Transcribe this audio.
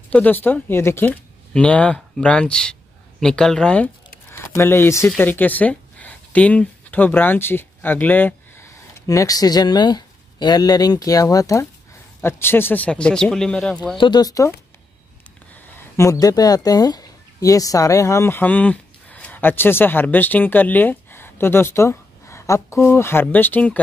तो दोस्तों ये देखिए नया ब्रांच निकल रहा है। मैंने इसी तरीके से 3 ठो ब्रांच अगले नेक्स्ट सीजन में एयर लेयरिंग किया हुआ था, अच्छे से सक्सेसफुली मेरा हुआ। तो दोस्तों मुद्दे पे आते हैं, ये सारे हम अच्छे से हार्वेस्टिंग कर लिए। तो दोस्तों आपको हार्वेस्टिंग।